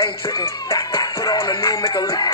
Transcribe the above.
Ain't tricking. Put her on the knee, make a lick.